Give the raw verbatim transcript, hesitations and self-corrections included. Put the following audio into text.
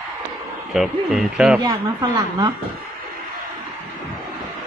ขอบคุณครับ ยากนะฝรั่งเนาะ